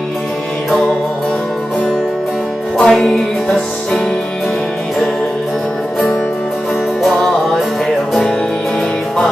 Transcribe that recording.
White the sea is, what have we